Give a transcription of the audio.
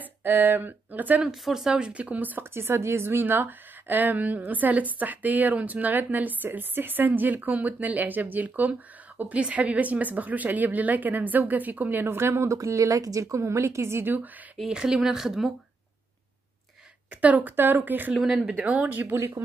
اغتنمت الفرصة وجبت لكم وصفه اقتصادية زوينة سهلة التحضير، ونتمنى غير تنال الاستحسان ديالكم وتنال الإعجاب ديالكم. و please حبيباتي ما تبخلوش عليا ب les likes، أنا مزوقه فيكم لأنه vraiment دوك les likes ديالكم هما اللي كيزيدوا يخليونا نخدموا كثر وكثر وكيخلونا نبدعوا نجيبوا لكم.